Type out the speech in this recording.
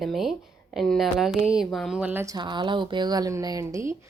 And అలాగే ఈ వాము వల్ల చాలా ఉపయోగాలు ఉన్నాయండి.